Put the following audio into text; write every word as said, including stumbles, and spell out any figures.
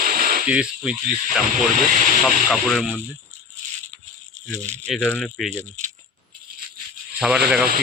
তিরিশ পঁয়ত্রিশ দাম পড়বে সব কাপড়ের মধ্যে। দেখুন, এই ধরনের পেয়ে যাবেন। ছাপাটা দেখাও কি।